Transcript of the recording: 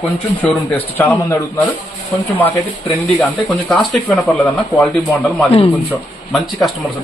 కొంచెం showroom taste చాలా మంది అడుగుతున్నారు. కొంచెం మాకైతే ట్రెండీగా, అంటే కొంచెం కాస్ట్ ఎక్కువైనా పర్లేదన్న, క్వాలిటీ బాగుండాలి. మా దగ్గర కొంచెం మంచి కస్టమర్స్.